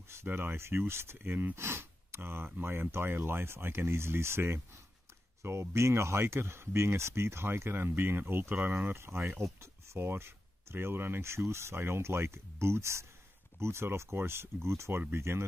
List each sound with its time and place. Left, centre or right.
0.3 s speech: right